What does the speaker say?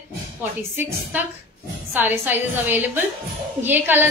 46 तक सारे sizes available. ये कलर।